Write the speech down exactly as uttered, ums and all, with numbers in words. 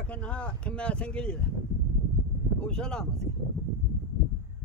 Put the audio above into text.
لكنها كميات قليلة وسلامتك.